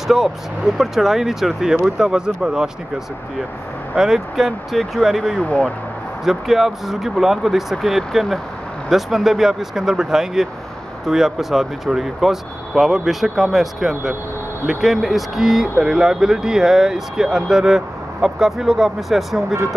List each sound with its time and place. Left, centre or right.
0.7 s speech: centre
3.9 s speech: centre
5.4 s speech: centre
6.2 s speech: centre